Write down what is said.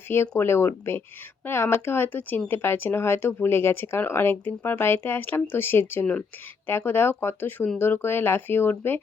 লাফিয়ে কোলে উঠবে। মানে আমাকে হয়তো চিনতে পারছে না, হয়তো ভুলে গেছে, কারণ অনেকদিন পর বাড়িতে আসলাম তো সেজন্য। দেখো দেখো কত সুন্দর করে লাফিয়ে উঠবে।